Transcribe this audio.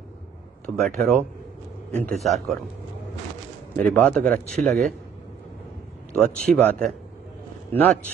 तो बैठे रहो, इंतज़ार करो। मेरी बात अगर अच्छी लगे तो अच्छी बात है, ना अच्छी।